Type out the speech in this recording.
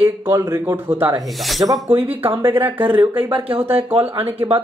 एक call record होता रहेगा। जब आप कोई भी काम वगैरह कर रहे हो, कई बार क्या होता है कॉल आने के बाद